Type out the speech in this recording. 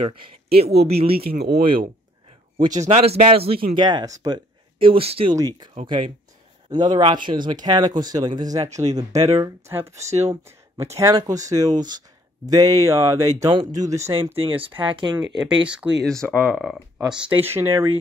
It will be leaking oil, which is not as bad as leaking gas, but it will still leak, okay? Another option is mechanical sealing. This is actually the better type of seal. Mechanical seals, they don't do the same thing as packing. It basically is a stationary.